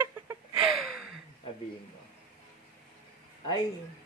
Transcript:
Sabihin mo. Ay,